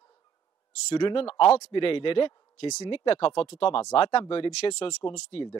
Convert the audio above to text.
Sürünün alt bireyleri kesinlikle kafa tutamaz. Zaten böyle bir şey söz konusu değildir.